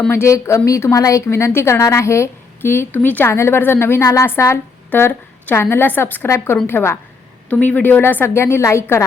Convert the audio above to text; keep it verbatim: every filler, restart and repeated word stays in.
म्हणजे मी तुम्हाला एक विनंती करणार आहे की तुम्ही चॅनलवर जर नवीन आला असाल तर चॅनलला सबस्क्राईब करून ठेवा. तुम्ही व्हिडिओला सगळ्यांनी लाईक करा.